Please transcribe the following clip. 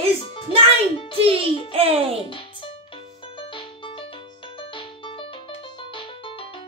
Is 98.